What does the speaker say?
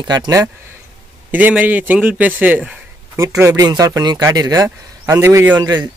காட்டினேன். இதேமாதிரி single base மீட்டரும் எப்படி இன்ஸ்டால் பண்ணி காட்டியிருக்கேன். அந்த வீடியோ வந்து.